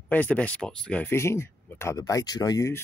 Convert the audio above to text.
Where's the best spots to go fishing? What type of bait should I use?